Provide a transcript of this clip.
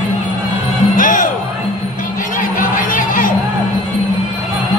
เจาะไปเลยเจาะไปเลย